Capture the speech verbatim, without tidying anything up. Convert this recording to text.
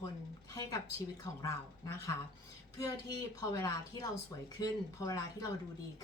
ให้กับชีวิตของเรานะคะเพื่อที่พอเวลาที่เราสวยขึ้น พอเวลาที่เราดูดี